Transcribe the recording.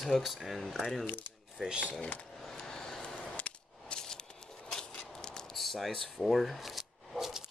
Hooks, and I didn't lose any fish, so size 4.